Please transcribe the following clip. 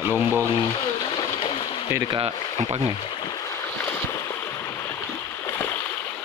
Lombong, dekat Ampangan.